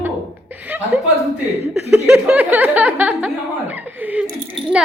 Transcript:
হাত পা ধুতে তুই কি এটাও capture করবি তুই আমার? না।